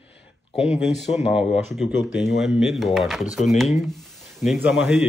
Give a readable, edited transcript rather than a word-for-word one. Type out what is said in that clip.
convencional. Eu acho que o que eu tenho é melhor, por isso que eu nem desamarrei.